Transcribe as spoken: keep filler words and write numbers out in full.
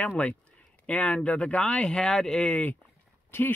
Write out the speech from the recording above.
Family. And uh, the guy had a